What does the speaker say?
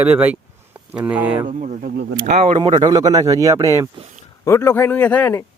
બે ભાઈ અને મોટો ઢગલો કરી. આ ઓડો મોટો ઢગલો કરી નાખ્યો. હજી આપણે રોટલો ખાઈને અહીંયા થાય ને.